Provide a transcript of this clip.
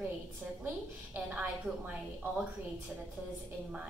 Creatively, and I put my all creativities in my